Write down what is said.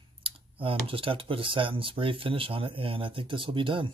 Just have to put a satin spray finish on it, and I think this will be done.